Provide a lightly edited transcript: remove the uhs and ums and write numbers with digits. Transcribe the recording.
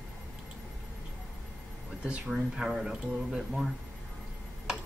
Would this room power it up a little bit more?